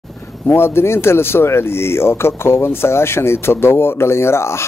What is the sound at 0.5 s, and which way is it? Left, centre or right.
Speech, left.